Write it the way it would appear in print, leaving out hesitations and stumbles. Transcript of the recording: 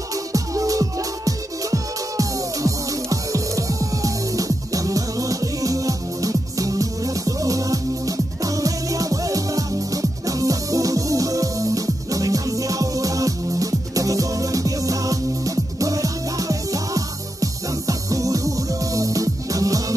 La mano arriba, cintura sola, da media vuelta, danza kuduro, no te canses ahora, que esto solo empieza, mueve la cabeza, danza kuduro, la mano.